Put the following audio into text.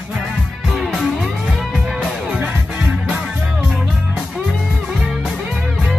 Drag me across your lawn.